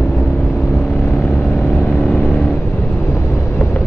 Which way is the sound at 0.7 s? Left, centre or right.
Left.